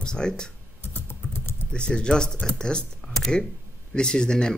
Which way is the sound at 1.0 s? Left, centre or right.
Left.